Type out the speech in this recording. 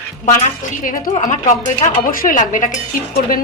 বানাচ্ছি, সেহেতু আমার টক দইটা অবশ্যই লাগবে, এটাকে স্কিপ করবেন।